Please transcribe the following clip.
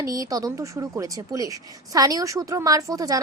নিয়ে তদন্ত শুরু করেছে পুলিশ। স্থানীয় সূত্র মারফত জানা।